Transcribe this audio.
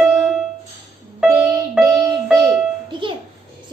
Day day day, ठीक है।